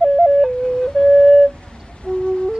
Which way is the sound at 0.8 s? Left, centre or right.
Centre.